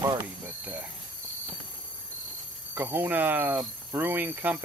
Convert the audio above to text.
Party, but Kahuna Brewing Co.